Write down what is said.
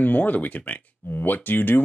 More that we could make. What do you do?